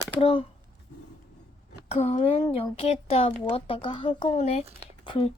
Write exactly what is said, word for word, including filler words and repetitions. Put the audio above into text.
그럼 그러면 여기에다 모았다가 한꺼번에 불.